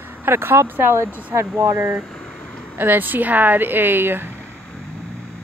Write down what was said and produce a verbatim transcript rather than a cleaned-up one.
Had a Cobb salad, just had water. And then she had a